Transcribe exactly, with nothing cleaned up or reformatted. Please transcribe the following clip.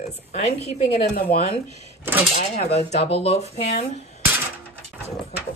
I'm keeping it in the one because I have a double loaf pan. Do a couple.